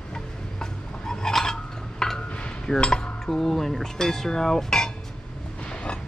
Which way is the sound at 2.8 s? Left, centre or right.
Centre.